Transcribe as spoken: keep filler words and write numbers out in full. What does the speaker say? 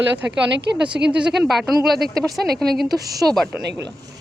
থাকে অনেকে। এটা হচ্ছে কিন্তু যেখানে বাটনগুলো দেখতে পাচ্ছেন, এখানে কিন্তু শো বাটন এগুলো।